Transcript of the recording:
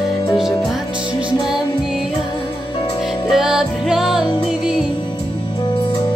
Że patrzysz na mnie jak teatralny widz.